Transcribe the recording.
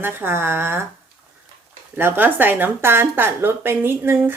นะคะ แล้วก็ใส่น้ำตาลตัดรสไปนิดนึง